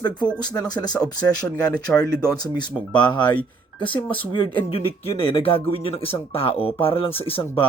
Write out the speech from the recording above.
Nag-focus na lang sila sa obsession nga ni Charlie doon sa mismong bahay kasi mas weird and unique yun eh, na gagawin yun ng isang tao para lang sa isang bahay.